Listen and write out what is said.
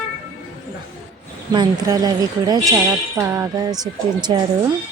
మంత్రాలు అవి కూడా చాలా బాగా చెప్పించారు.